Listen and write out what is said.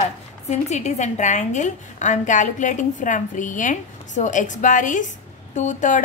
Since it is a triangle, I am calculating from free end. So x bar is 2/3.